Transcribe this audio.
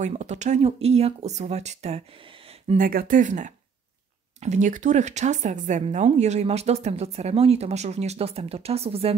Otoczeniu i jak usuwać te negatywne. W niektórych czasach ze mną, jeżeli masz dostęp do ceremonii, to masz również dostęp do czasów ze